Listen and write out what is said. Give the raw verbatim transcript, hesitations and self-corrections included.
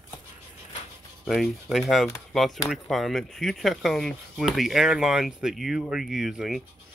They, they have lots of requirements. You check on with the airlines that you are using.